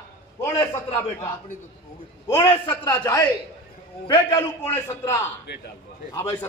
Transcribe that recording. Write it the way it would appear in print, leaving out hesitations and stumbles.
6.75 बेटा, 6.75 जाए बेटा लू 6.75। हाँ भाई।